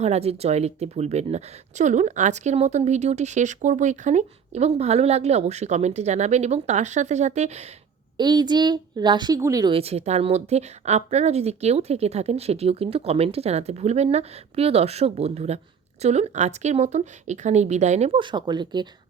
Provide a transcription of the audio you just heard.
মহারাজের জয় লিখতে ভুলবেন না। চলুন আজকের মতন ভিডিওটি শেষ করব এখানে, এবং ভালো লাগলে অবশ্যই কমেন্টে জানাবেন, এবং তার সাথে সাথে এই যে রাশিগুলি রয়েছে তার মধ্যে আপনারা যদি কেউ থেকে থাকেন সেটিও কিন্তু কমেন্টে জানাতে ভুলবেন না প্রিয় দর্শক বন্ধুরা। চলুন আজকের মতন এখানেই বিদায় নেব। সকলকে।